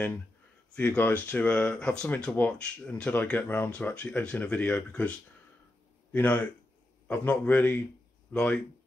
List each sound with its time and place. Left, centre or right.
0.7 s speech: left
6.1 s speech: centre